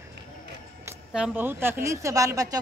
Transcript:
तो हम बहुत तकलीफ से बाल बच्चा।